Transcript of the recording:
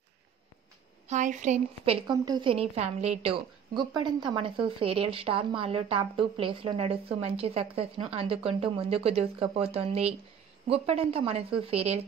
Hi friends, welcome to cine family 2. Guppedantha Manasu serial star మాలో top 2 ప్లేస్లో నడుస్తూ మంచి సక్సెస్ను అందుకుంటూ ముందుకు దూసుకుపోతుంది. గుప్పెడంత మనసు సీరియల్.